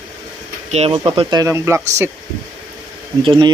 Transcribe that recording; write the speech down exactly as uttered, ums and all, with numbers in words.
Kaya magpapalit tayo ng block seat. Andiyan na.